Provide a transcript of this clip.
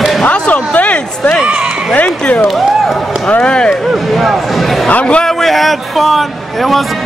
Awesome, thanks, thank you. All right. I'm glad we had fun. It was